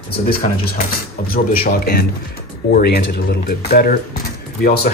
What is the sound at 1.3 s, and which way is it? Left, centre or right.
Speech, left.